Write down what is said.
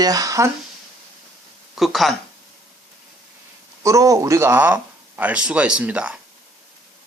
한 극한으로 우리가 알 수가 있습니다.